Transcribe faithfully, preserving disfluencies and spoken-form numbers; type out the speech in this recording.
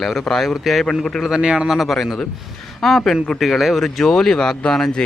അവർ പ്രായപൂർത്തിയായ പെൺകുട്ടികൾ തന്നെയാണെന്നാണ് പറയുന്നത്. ആ പെൺകുട്ടികളെ ഒരു ജോലി വാഗ്ദാനം ചെയ്ത്.